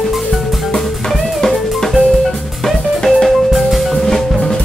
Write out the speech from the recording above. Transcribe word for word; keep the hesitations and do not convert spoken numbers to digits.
(no speech)